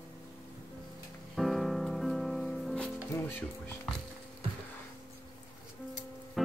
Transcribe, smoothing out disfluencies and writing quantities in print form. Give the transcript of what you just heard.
Ну, все, пусть.